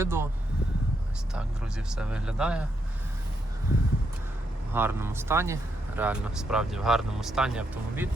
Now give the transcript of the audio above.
Ось так, друзі, все виглядає. В гарному стані. Реально, справді в гарному стані автомобіль.